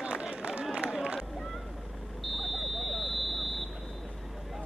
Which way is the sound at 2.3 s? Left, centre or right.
Centre.